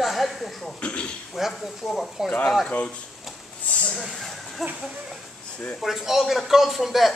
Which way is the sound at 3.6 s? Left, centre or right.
Left.